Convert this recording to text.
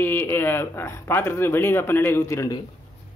பாத்திரத்தின் வெளி வெப்பநிலை 102.